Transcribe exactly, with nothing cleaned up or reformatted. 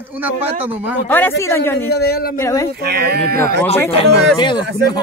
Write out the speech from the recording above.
Una pata nomás. Ahora sí, don Johnny. Mira, ve. Mi propósito.